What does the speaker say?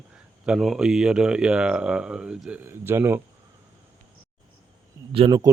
Tanu iya jano.